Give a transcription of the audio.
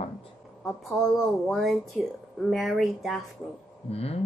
Apollo wanted to marry Daphne.